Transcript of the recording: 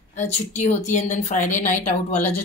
छुट्टी होती है and then Friday night out वाला जो।